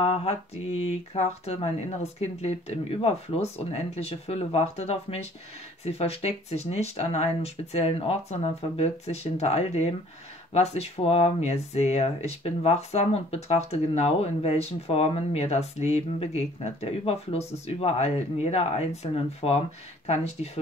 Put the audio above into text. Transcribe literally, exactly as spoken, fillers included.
Hat die Karte: Mein inneres Kind lebt im Überfluss, unendliche Fülle wartet auf mich. Sie versteckt sich nicht an einem speziellen Ort, sondern verbirgt sich hinter all dem, was ich vor mir sehe. Ich bin wachsam und betrachte genau, in welchen Formen mir das Leben begegnet. Der Überfluss ist überall, in jeder einzelnen Form kann ich die Fülle